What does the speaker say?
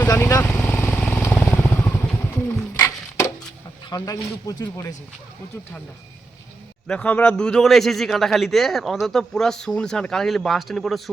জানি না। আর ঠান্ডা কিন্তু প্রচুর পড়েছে, প্রচুর ঠান্ডা। দেখো আমরা দুজন এসেছি কাঁটাখালিতে, অন্তত পুরো শুনশান কাঁটাখালি বাস স্ট্যান্ড পুরো।